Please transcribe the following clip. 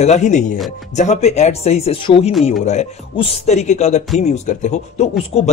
जगह ही नहीं है, जहां पे एड सही से शो ही नहीं हो रहा है, उस तरीके का अगर थीम यूज करते हो तो उसको।